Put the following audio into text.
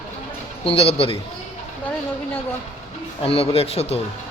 কোন জায়গাত বাড়ি? বাড়ি নবীনগর। আপনার বাড়ি একসাথে?